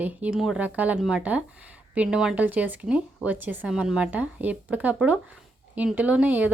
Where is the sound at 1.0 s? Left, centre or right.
Centre; by 3.7 s right.